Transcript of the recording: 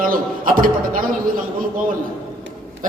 அப்படிப்பட்ட கடவுள் மீது நமக்கு ஒன்றும் கோவம் இல்லை.